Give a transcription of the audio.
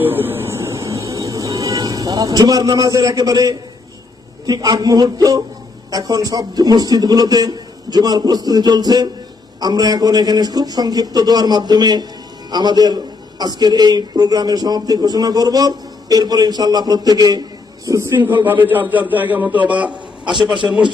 জুমার নামাজের একেবারে ঠিক আগ মুহূর্ত, এখন সব মসজিদগুলোতে জুমার প্রস্তুতি চলছে। আমরা এখন এখানে খুব সংক্ষিপ্ত দোয়ার মাধ্যমে আমাদের আজকের এই প্রোগ্রামের সমাপ্তি ঘোষণা করব। এরপরে ইনশাআল্লাহ প্রত্যেকে সুশৃঙ্খল ভাবে যার যার জায়গা মতো বা আশেপাশের মসজিদ।